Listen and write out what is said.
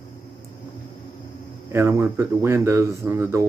And I'm going to put the windows and the door.